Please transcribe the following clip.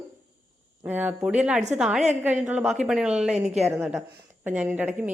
പൊടിയെല്ലാം അടിച്ച് താഴെയൊക്കെ കഴിഞ്ഞിട്ടുള്ള ബാക്കി പണികളെല്ലാം എനിക്കായിരുന്നു കേട്ടോ. അപ്പം ഞാൻ ഇതിന്റെ ഇടയ്ക്ക്.